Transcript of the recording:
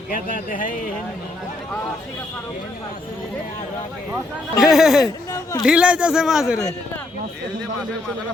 ঢিলাইতেছে মাছের।